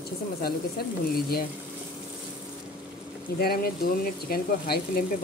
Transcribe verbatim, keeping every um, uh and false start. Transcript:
अच्छे से मसालों के साथ भून लीजिए। इधर हमने दो मिनट चिकन को हाई फ्लेम पे।